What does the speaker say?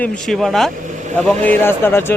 সীমানা এবং এই রাস্তাটা।